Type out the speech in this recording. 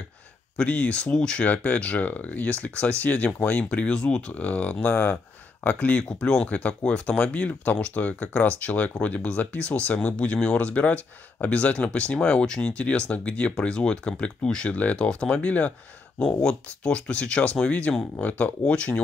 При случае, опять же, если к соседям, к моим привезут на оклейку пленкой такой автомобиль, потому что как раз человек вроде бы записывался, мы будем его разбирать. Обязательно поснимаю. Очень интересно, где производят комплектующие для этого автомобиля. Но вот то, что сейчас мы видим, это очень.